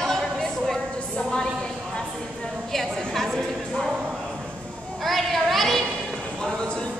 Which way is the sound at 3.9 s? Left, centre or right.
Centre.